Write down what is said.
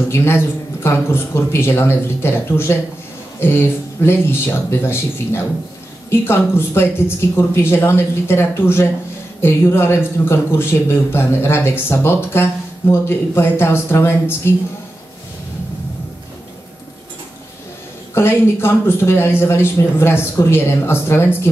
W gimnazjum konkurs Kurpie Zielone w literaturze. W Lelisie odbywa się finał. I konkurs poetycki Kurpie Zielone w literaturze. Jurorem w tym konkursie był pan Radek Sobotka, młody poeta ostrołęcki. Kolejny konkurs, który realizowaliśmy wraz z Kurierem Ostrołęckim,